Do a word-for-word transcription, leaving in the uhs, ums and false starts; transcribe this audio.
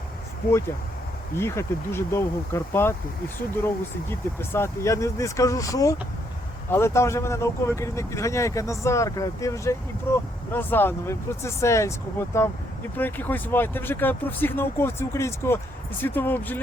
В потяг, їхати дуже довго в Карпати і всю дорогу сидіти, писати. Я не, не скажу що, але там вже мене науковий керівник підганяє, каже: "Назарка, ти вже і про Розанова, і про Цесельського, там, і про якихось Вай, ти вже, каже, про всіх науковців українського і світового.